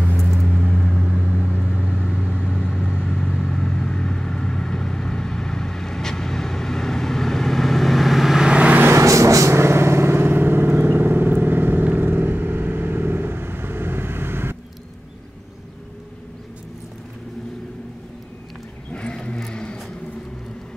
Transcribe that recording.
(no speech)